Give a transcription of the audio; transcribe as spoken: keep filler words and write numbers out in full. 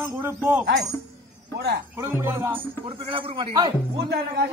கொடுப்போம். போட கொடுக்க முடியாதா? கொடுப்பீங்களா கொடுக்க மாட்டீங்களா?